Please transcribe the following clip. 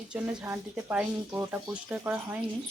জন্য ঝাড় দিতে পারিনি, পুরোটা পরিষ্কার করা হয়নি।